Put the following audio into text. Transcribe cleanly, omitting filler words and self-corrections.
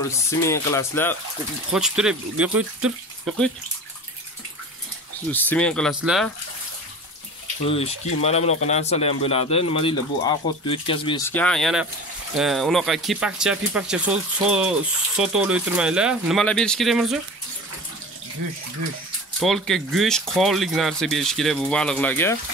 Smen qilasizlar. Qochib turib, bu yoqqa o'tib tur, bu yoqqa o't. Smen qilasizlar. Xo'sh, keyin mana bunaqa narsalar ham bo'ladi. Nima deyiladi? Bu ovqatni o'tkazib berishga, ha, yana unaqa kepakcha, pepakcha sotib olib o'tirmanglar. Nimalar berish kerak, Mirzo? Go'sht, go'sht. Только go'sht, qonlik narsa berish kerak bu baliqlarga.